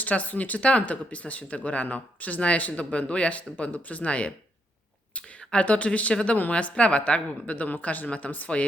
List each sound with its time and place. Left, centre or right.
0.0 s speech: left